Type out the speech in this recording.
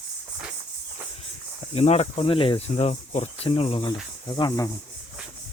അധികം നടക്കണമെന്നില്ല, ഏകദേശം എന്താ കുറച്ച് തന്നെ ഉള്ളൂ. കണ്ടോ, അത് കാണണം.